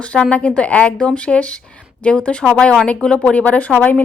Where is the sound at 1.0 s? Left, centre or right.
Centre.